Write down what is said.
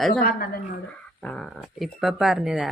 ആ, ഇപ്പൊ പറഞ്ഞതാ.